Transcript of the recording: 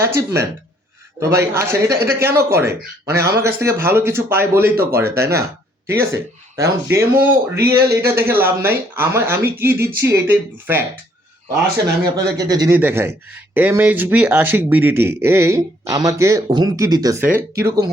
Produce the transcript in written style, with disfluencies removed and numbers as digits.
Achievement. তো ভাই আসেন, এটা এটা কেন করে? মানে আমার কাছ থেকে ভালো কিছু পায় বলেই তো করে, তাই না? ঠিক আছে, এখন ডেমো রিয়েল এটা দেখে লাভ নাই, আমি কি দিচ্ছি এটাই ফ্যাক্ট। আসেন আমি আপনাদেরকে একটা জিনিস দেখাই। MHB Ashiq BDT এই আমাকে হুমকি দিতেছে, কীরকম।